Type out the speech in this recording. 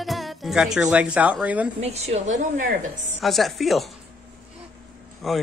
You got your legs out, Raelyn? Makes you a little nervous. How's that feel? Oh, you're